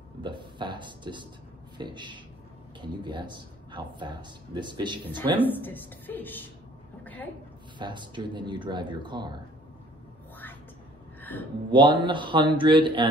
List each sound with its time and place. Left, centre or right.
0.2 s speech: centre
5.3 s a woman's voice: centre
7.8 s speech: centre
11.1 s a sound: centre
11.7 s speech: right